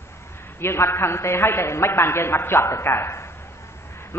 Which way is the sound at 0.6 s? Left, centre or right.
Left.